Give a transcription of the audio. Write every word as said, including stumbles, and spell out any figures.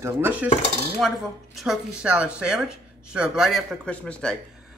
Delicious, wonderful turkey salad sandwich served right after Christmas Day.